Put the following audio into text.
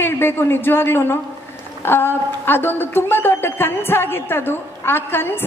ಹೇಳಬೇಕು ನಿಜವಾಗ್ಲೂ. ಅದೊಂದು ತುಂಬ ದೊಡ್ಡ ಕನಸಾಗಿತ್ತದು. ಆ ಕನಸು.